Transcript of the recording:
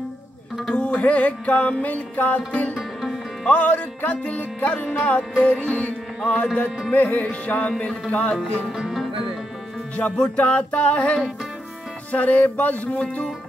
तू है कामिल कातिल और कत्ल करना तेरी आदत में है शामिल कातिल। जब उठाता है सरे बज़्म तू।